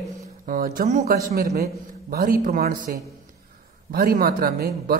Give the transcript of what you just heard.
जम्मू कश्मीर में भारी प्रमाण से भारी मात्रा में।